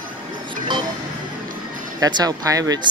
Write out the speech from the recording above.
That's how pirates